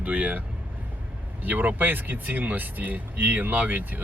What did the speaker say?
Європейські цінності і навіть.